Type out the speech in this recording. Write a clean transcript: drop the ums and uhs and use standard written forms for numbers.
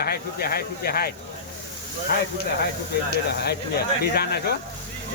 60 રૂપિયા, 60 રૂપિયા, 60, 60 રૂપિયા, 60 રૂપિયા, એક બે 60 રૂપિયા. બીજાના છો.